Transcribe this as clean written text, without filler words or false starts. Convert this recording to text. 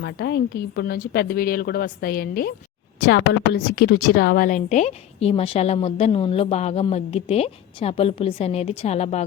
ఇంక ఇప్పుడు నుంచి పెద్ద వీడియోలు కూడా వస్తాయండి. చేపల పులుసుకి రుచి రావాలంటే ఈ మసాలా ముద్ద నూనెలో బాగా మగ్గితే చేపల పులుసు అనేది చాలా బాగా.